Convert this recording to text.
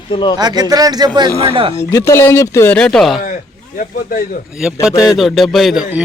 గిత్తలంటే చెప్పు యజమాని. గిత్తలు ఏం చెప్తావు రేటు? 75. 75, 75.